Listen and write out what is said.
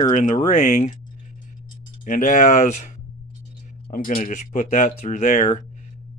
In the ring, and as I'm going to just put that through there.